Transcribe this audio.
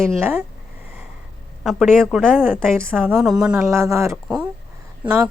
இல்லை, அப்படியே கூட தயிர் சாதம் ரொம்ப நல்லா தான் இருக்கும். நான்.